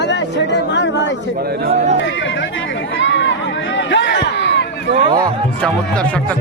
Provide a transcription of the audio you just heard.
ও চমৎকার শটটা।